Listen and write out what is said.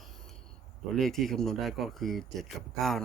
ตัวเลขที่คำนวณได้ก็คือ 7 กับ 9